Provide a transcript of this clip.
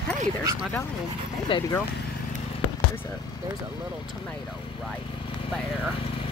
Hey, there's my dog. Hey, baby girl. There's a little tomato right there.